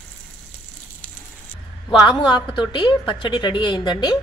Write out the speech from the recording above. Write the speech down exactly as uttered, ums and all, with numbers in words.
వాము ఆకుతోటి పచ్చడి రెడీ అయిందండి.